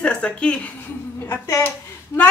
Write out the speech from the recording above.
Essa aqui, até na